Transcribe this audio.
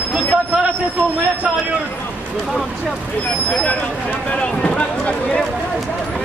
Tutsaklara ses olmaya çağırıyoruz.